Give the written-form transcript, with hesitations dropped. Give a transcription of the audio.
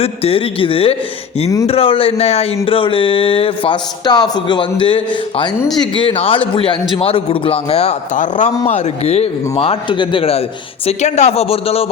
தெரிக்குது. Interval என்னையா இன்டர்வலு? First ஹாஃபுக்கு வந்து 5க்கு 4.5 mark கொடுக்கலாங்க. தரமாக இருக்குது, மாற்றுக்கிறதே கிடையாது. செகண்ட் ஹாஃபை பொறுத்தளவு.